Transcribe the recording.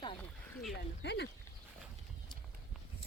શિવલાનો હે ને.